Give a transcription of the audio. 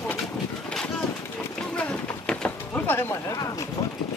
What if I hit my head?